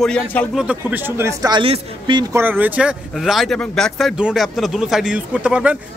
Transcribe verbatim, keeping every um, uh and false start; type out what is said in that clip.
Korean শালগুলো তো খুবই সুন্দর স্টাইলিশ প্রিন্ট করা রয়েছে। রাইট এবং ব্যাক সাইড দুটোই আপনারা দুটো সাইড ইউজ করতে পারবেন।